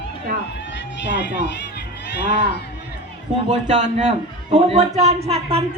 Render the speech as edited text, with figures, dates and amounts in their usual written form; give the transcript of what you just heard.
เจ้า เจ้า เจ้า เจ้า ครูบัวจันทร์ครับ ครูบัวจันทร์ ฉัตรตัน